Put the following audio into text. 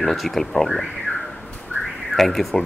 Logical problem. Thank you for.